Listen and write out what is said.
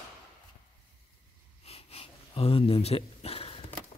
아유, 냄새.